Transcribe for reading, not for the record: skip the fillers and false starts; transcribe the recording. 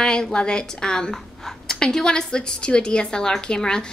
I love it. I do want to switch to a DSLR camera.